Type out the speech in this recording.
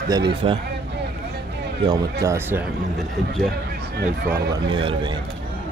مزدلفة يوم 9 من ذي الحجة 1440.